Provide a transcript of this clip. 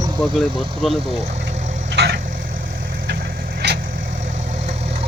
बगळे भरपूर आले तो.